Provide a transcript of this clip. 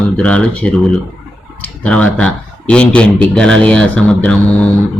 సముద్రాలు, చెరువులు. తర్వాత ఏంటి గలిలయ సముద్రము,